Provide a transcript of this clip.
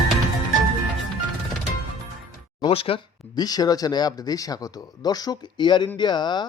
নমস্কার, বিশ্বের রচনায় আপনাদের স্বাগত। দর্শক, এয়ার ইন্ডিয়া।